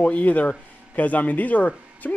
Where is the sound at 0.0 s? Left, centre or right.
Left.